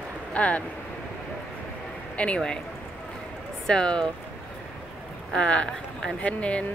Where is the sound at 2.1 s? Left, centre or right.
Left.